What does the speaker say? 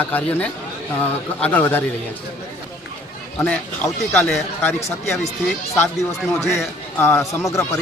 કાર્યને આગળ વધારી રહ્યા છે. અને આવતીકાલે તારીખ 27થી 7 દિવસનો જે સમગ્ર.